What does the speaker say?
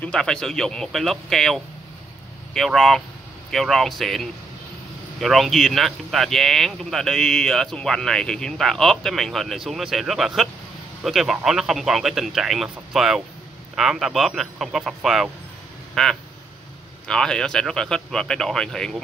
Chúng ta phải sử dụng một cái lớp keo, keo ron xịn, keo ron zin á, chúng ta dán, chúng ta đi ở xung quanh này thì khi chúng ta ốp cái màn hình này xuống nó sẽ rất là khít với cái vỏ, nó không còn cái tình trạng mà phập phều. Đó, chúng ta bóp nè, không có phập phều ha. Đó thì nó sẽ rất là khít và cái độ hoàn thiện của.